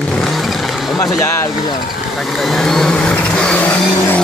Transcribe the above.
És massa llarg, això. Està llarg.